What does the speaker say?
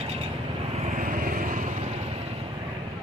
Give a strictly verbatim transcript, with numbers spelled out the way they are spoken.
(no speech)